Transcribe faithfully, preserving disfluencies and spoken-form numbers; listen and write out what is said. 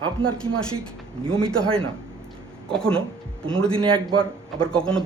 আপনার কি মাসিক নিয়মিত হয় না? কখনো পনেরো দিনে একবার, আবার কখনো।